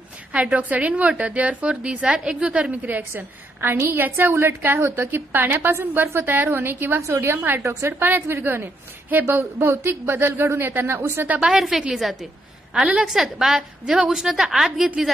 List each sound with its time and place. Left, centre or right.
0.3 s a woman's voice: centre
7.0 s speech: right
7.3 s a woman's voice: right
11.2 s a woman's voice: right
11.5 s a woman's voice: centre